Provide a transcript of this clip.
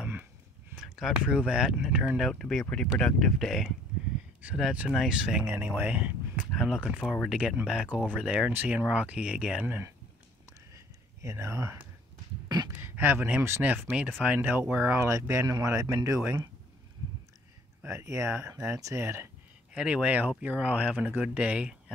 Got through that, and it turned out to be a pretty productive day. So that's a nice thing anyway. I'm looking forward to getting back over there and seeing Rockie again, and, you know, having him sniff me to find out where all I've been and what I've been doing. But yeah, that's it. Anyway, I hope you're all having a good day.